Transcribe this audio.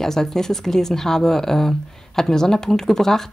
Also als nächstes gelesen habe, hat mir Sonderpunkte gebracht.